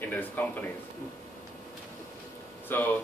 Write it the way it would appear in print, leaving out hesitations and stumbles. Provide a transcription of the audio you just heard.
In these companies. So